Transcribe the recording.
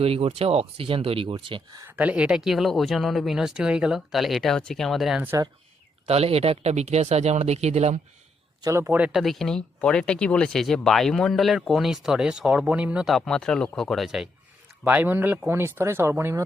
তৈরি করছে? অক্সিজেন তৈরি করছে। তাহলে এটা কি হলো? ওজোন অণু বিনষ্টি হয়ে গেল। তাহলে এটা হচ্ছে কি আমাদের অ্যান্সার। তাহলে এটা একটা বিক্রিয়ার সাহায্যে আমরা দেখিয়ে দিলাম। চলো পরেরটা দেখে নিই। পরেরটা কি বলেছে যে বায়ুমণ্ডলের কোন স্তরে সর্বনিম্ন তাপমাত্রা লক্ষ্য করা যায়? বায়ুমণ্ডলের কোন স্তরে সর্বনিম্ন